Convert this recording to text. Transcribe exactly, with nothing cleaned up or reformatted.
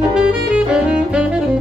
(no speech)